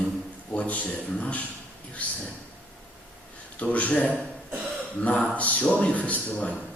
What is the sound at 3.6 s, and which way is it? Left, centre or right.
A man's voice, left.